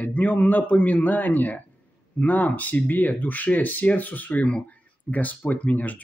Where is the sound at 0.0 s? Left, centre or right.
Left.